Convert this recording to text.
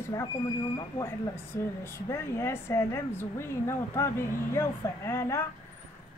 معكم اليوم واحد العشبه يا سلام، زوينة وطبيعيه وفعاله.